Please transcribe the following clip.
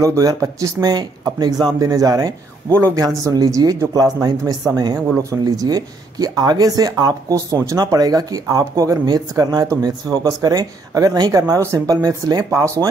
लोग 2025 में अपने एग्जाम देने जा रहे हैं वो लोग ध्यान से सुन लीजिए, जो क्लास 9th में इस समय हैं वो लोग सुन लीजिए कि आगे से आपको सोचना पड़ेगा कि आपको अगर मैथ्स करना है तो मैथ्स पे फोकस करें, अगर नहीं करना है तो सिंपल मैथ्स लें, पास होएं।